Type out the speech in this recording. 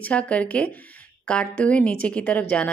तिरछा करके काटते हुए नीचे की तरफ जाना।